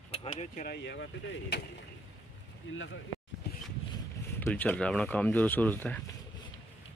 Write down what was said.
हाँ, जो चराई है बात तो यही। तो चल रहा है अपना काम जोर शोर से।